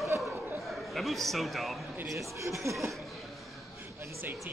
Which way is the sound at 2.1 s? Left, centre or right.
Right.